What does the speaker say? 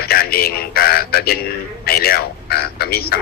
จารย์เองก็เด่นให้แล้วก็มี